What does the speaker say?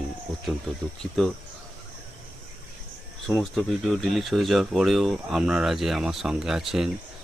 অত্যন্ত দুঃখিত। সমস্ত ভিডিও ডিলিট হয়ে যাওয়ার পরেও আপনারা যে আমার সঙ্গে আছেন।